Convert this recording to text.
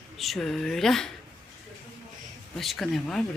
Şöyle. Başka ne var burada?